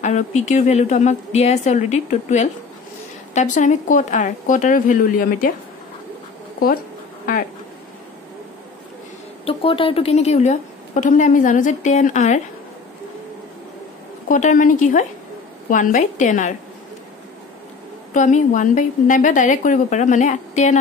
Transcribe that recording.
আৰু পি কিউৰ ভেলুটো আমাক দিয়া আছে অলৰেডি, তো 12। তাৰপিছত আমি কট আৰৰ ভেলু উলিয়াম এতিয়া। কট আৰ, তো কট আৰটো কেনেকৈ উলিয়াম? প্ৰথমতে আমি জানো যে টেন আৰ, কট আৰ মানে কি হয়? 1 by tan R. তো আমি ওৱান বাই নাইবা ডাইৰেক্ট কৰিব পাৰা, মানে টেন।